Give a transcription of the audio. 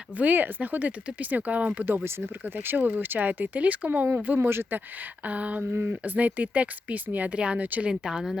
Ви знаходите ту пісню, яка вам подобається. Наприклад, якщо ви вивчаєте італійську мову, ви можете знайти текст пісні Адріано Челентано.